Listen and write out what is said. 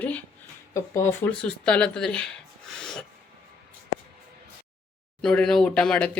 ಯಪ್ಪ, ಫುಲ್ ಸುಸ್ತಾಲತ್ತದ್ರಿ. ನೋಡ್ರಿ, ನಾವು ಊಟ ಮಾಡತ್ತೀವಿ.